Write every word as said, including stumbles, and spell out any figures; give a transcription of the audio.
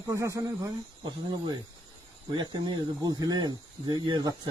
প্রশাসনের ভয়ে। প্রশাসনের বয়ে। ওই একটা মেয়ে যে বলছিলেন যে ইয়ের বাচ্চা।